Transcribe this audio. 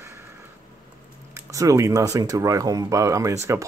It's really nothing to write home about. I mean, it's got